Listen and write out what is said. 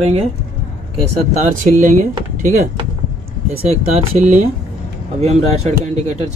करेंगे कैसा तार छील लेंगे, ठीक है। ऐसा एक तार छील लिए। अभी हम राइट साइड का इंडिकेटर।